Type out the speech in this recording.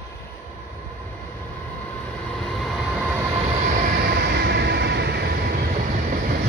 (no speech)